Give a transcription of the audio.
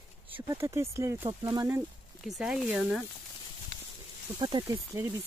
Şu patatesleri toplamanın güzel yanı, bu patatesleri biz